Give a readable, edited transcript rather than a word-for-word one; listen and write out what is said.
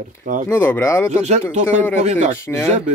Tak? No dobra, ale to powiem tak, żeby